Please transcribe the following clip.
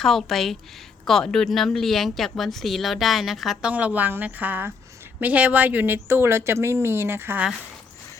เข้าไปเกาะดูดน้ำเลี้ยงจากบอนสีเราได้นะคะ ต้องระวังนะคะ ไม่ใช่ว่าอยู่ในตู้แล้วจะไม่มีนะคะ